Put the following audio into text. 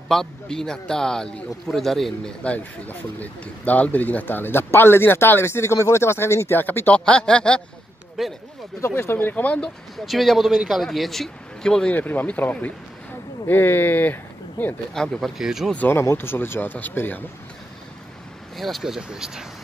Babbi Natali, oppure da renne, da elfi, da folletti, da alberi di Natale, da palle di Natale, vestitevi come volete, basta che venite, capito? Bene, tutto questo mi raccomando, ci vediamo domenica alle 10, chi vuole venire prima mi trova qui. E niente, ampio parcheggio, zona molto soleggiata, speriamo. E la spiaggia è questa.